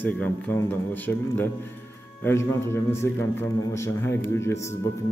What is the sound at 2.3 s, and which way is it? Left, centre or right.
A man's voice, centre.